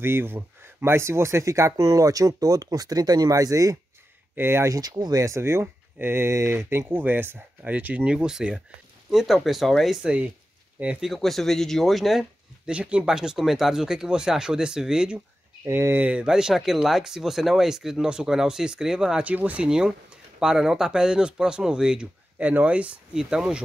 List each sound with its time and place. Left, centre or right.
0.0 s speech: right
1.8 s speech: right
4.4 s speech: right
4.6 s speech: right
5.3 s speech: right; by 9.9 s centre
10.0 s speech: right
11.0 s speech: centre
12.6 s speech: centre
15.6 s speech: right
16.1 s speech: centre
19.2 s speech: right
20.3 s speech: centre
22.4 s speech: right
23.1 s speech: centre